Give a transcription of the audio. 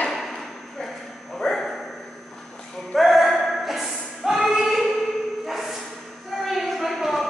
Come here. Over. Over. Yes. Mommy! Yes. Sorry, it was my fault.